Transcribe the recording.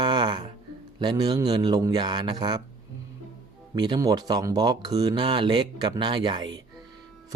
า และเนื้อเงินลงยานะครับ มีทั้งหมด 2 บล็อกคือหน้าเล็กกับหน้าใหญ่